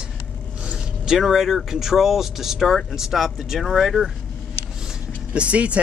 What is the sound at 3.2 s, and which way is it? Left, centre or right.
Speech, centre.